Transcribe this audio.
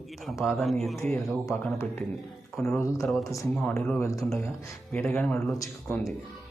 తన పాదాన్ని ఎత్తి ఎలుకకు పక్కన పెట్టింది. కొన్ని రోజుల తర్వాత సింహం అడవిలో వెళ్తుండగా వేటగాని వలలో చిక్కుకుంది.